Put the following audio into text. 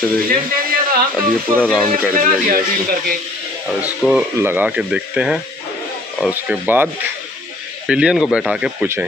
देखिए अब ये पूरा राउंड कर दिया गया इसको, और इसको लगा के देखते हैं और उसके बाद पिलियन को बैठा के पूछेंगे।